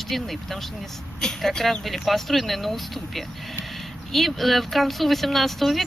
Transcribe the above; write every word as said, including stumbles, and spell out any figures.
Потому что они как раз были построены на уступе. И к концу восемнадцатого века.